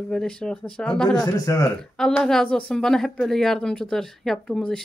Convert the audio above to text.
Böyle işler arkadaşlar. Ben böyle seni severim. Allah razı olsun. Bana hep böyle yardımcıdır yaptığımız iş.